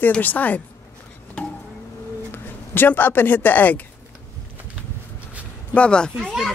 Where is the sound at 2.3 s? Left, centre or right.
Left.